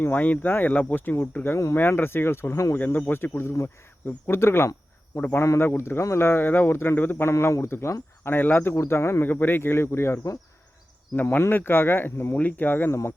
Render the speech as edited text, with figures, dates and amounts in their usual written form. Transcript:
வாங்கிட்டு தான் எல்லா போஸ்டிங் கொடுத்துருக்காங்க. உண்மையான ரசிகர்கள் சொல்லுங்கள், உங்களுக்கு எந்த போஸ்டிங் கொடுத்துருக்கலாம். உங்கள்கிட்ட பணம் இருந்தால் கொடுத்துருக்கலாம், இல்லை ஏதாவது ஒருத்தர் ரெண்டு பேருக்கு பணம்லாம் கொடுத்துருக்கலாம். ஆனால் எல்லாத்துக்கும் கொடுத்தாங்கன்னா மிகப்பெரிய கேள்விக்குறியாக இருக்கும். இந்த மண்ணுக்காக, இந்த மொழிக்காக, இந்த